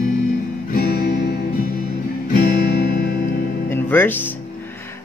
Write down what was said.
In verse.